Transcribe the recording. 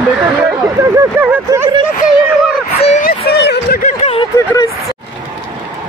Какая ты красивая! Света, какая ты красивая!